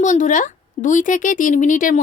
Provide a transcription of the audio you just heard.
বন্ধুরা, 2 থেকে 3 মিনিটের।